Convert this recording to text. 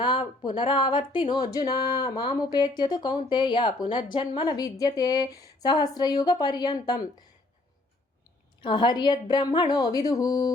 పునరావర్తినోర్జున. మాముపేత్యతు కౌంతేయ పునర్జన్మ న విద్యతే సహస్రయుగ పర్యంతం అహర్యద్బ్రహ్మణో విదుః.